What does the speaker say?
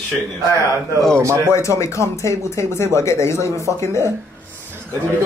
Shitting it. I know. Oh, my boy told me, come table, table, table. I get there, he's not even fucking there. Where did you go?